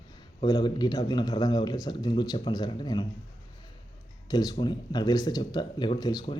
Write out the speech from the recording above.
ఒకవేళ ఈ టాపిక్ నాకు అర్థం కావట్లేదు సార్, దీని గురించి చెప్పండి సార్ అంటే నేను తెలుసుకొని, నాకు తెలిస్తే చెప్తా, లేకుంటే తెలుసుకొని.